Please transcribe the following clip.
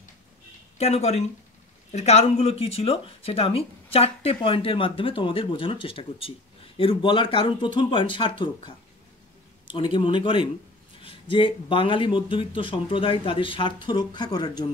কেন করেনি, এর কারণগুলো কি ছিল সেটা আমি চারটে পয়েন্টের মাধ্যমে তোমাদের বোঝানোর চেষ্টা করছি। এরূপ বলার কারণ প্রথম পয়েন্ট, স্বার্থ রক্ষা। অনেকে মনে করেন যে বাঙালি মধ্যবিত্ত সম্প্রদায় তাদের স্বার্থ রক্ষা করার জন্য।